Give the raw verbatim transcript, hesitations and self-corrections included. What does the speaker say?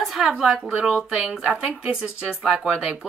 Does have like little things. I think this is just like where they